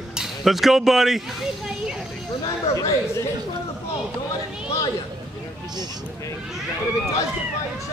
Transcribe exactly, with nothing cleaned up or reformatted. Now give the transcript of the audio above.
Let's go, buddy. Remember, Race, get in front of the ball. Don't let it by you. But if it does get by your